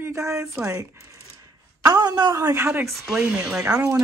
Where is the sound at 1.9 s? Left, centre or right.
Right.